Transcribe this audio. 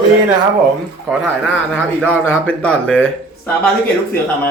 นี่นะครับผมขอถ่ายหน้านะครับ อีกรอบนะครับ เป็นตอนเลย สาบานที่เกียรติลูกเสือสามัญ